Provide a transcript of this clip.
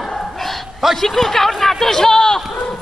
Šikulka horná, drž ho!